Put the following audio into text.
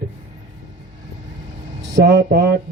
7, 8.